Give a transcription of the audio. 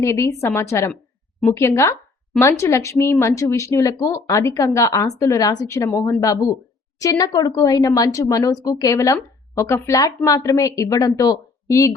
అనేది సమాచారం. ముఖ్యంగా మంచు లక్ష్మి, మంచు విష్ణులకు అధికంగా ఆస్తులు రాసిచ్చిన మోహన్ బాబు చిన్న కొడుకు అయిన మంచు మనోజ్కు కేవలం ఒక ఫ్లాట్ మాత్రమే ఇవ్వడంతో ఈ